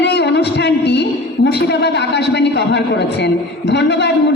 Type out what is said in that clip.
এই অনুষ্ঠানটি মুর্শিদাবাদ আকাশবাণী কভার করেছেন। ধন্যবাদ।